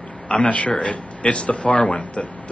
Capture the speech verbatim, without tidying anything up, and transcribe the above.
I'm not sure. It, it's the far one, the,